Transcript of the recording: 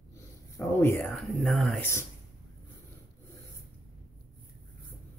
Oh yeah, nice.